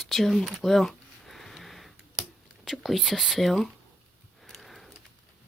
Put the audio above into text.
찍은 거고요. 찍고 있었어요.